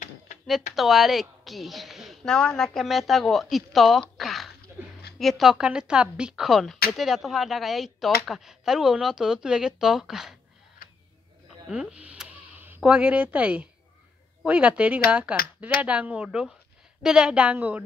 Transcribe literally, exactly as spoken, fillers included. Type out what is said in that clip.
Nĩ twarĩki. Nao anake metagwo itoka. Gĩtoka nĩ ta beacon, mĩtĩ ĩrĩa tũhandaga ya itoka. Ta rĩu ũyũ no tũũtue gĩtoka. Mm? Kwagĩrĩte ĩ? Ũi gatĩri gaka, ndĩrenda ng'ũndũ, ndĩrenda ng'ũndũ.